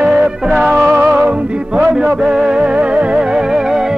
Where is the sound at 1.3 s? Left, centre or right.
Right.